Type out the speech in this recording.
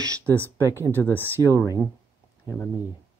Push this back into the seal ring. Here, let me